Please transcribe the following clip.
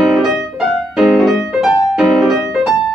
(no speech)